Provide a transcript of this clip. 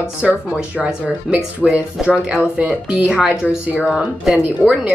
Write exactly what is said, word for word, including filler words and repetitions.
Surf Moisturizer mixed with Drunk Elephant B Hydro Serum. Then the Ordinary